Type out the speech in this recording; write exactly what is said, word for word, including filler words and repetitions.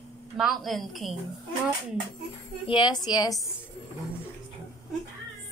Mountain King. Mountain. Yes, yes.